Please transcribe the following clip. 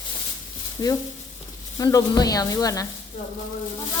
วิว มันดมตัวเอวไม่อ้วนนะ ดม